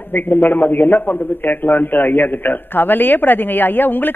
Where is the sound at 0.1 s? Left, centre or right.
Left.